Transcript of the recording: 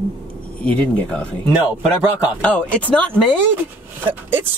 You didn't get coffee. No, but I brought coffee. Oh, it's not made? It's